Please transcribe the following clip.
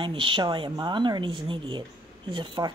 Name is Shyamana and he's an idiot. He's a fucking